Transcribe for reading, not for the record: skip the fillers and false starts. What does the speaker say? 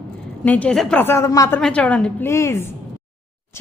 నేను చేసే ప్రసాదం మాత్రమే చూడండి ప్లీజ్.